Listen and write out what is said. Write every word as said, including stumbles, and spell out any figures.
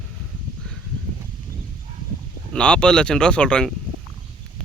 நாற்பது லட்சம் ரூபா சொல்கிறாங்க.